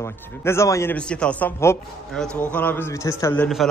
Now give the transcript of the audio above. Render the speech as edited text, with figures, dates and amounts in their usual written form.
Gibi. Ne zaman yeni bisiklet alsam hop. Evet, Volkan abi vites tellerini falan.